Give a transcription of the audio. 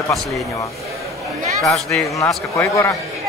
Последнего. Каждый у нас какой, Егора?